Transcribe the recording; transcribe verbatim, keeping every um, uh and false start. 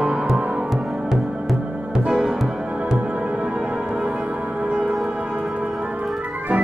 (no speech)